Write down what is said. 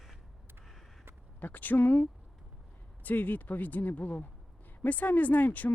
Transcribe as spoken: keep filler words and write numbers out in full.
Так чому цієї відповіді не було? Ми самі знаємо, чому.